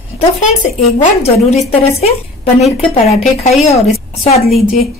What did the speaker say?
तो फ्रेंड्स, एक बार जरूर इस तरह से पनीर के पराठे खाइए और स्वाद लीजिए।